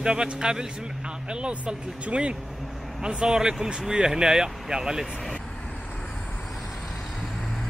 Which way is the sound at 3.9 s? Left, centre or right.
Centre.